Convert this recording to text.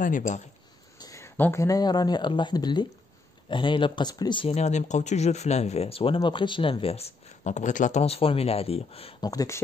راني باغي. Donc هنايا راني نلاحظ باللي هنايا الا بقات plus يعني غادي نبقاو toujours في l'inverse، وأنا ما بغيتش l'inverse، donc بغيت la transformée العادية. Donc داكشي.